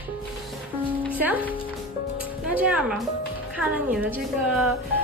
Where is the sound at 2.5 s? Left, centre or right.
Centre.